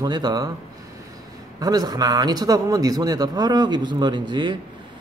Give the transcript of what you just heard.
손해다. 하면서 가만히 쳐다보면 네 손해다. 봐라, 그게 무슨 말인지.